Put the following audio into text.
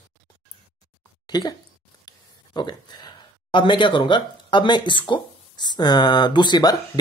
ठीक है, ओके। अब मैं क्या करूंगा, अब मैं इसको दूसरी बार।